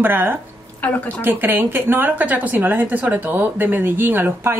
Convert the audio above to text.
A los cachacos. Que creen que, no a los cachacos, sino a la gente sobre todo de Medellín, a los paisas.